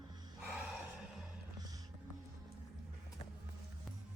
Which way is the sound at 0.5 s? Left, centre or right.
Centre.